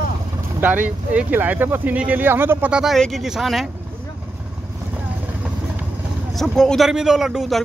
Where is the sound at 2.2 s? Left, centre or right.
Right.